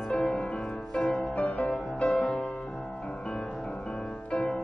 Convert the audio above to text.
(no speech)